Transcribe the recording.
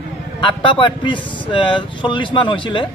8:35 40মান হৈছিলে।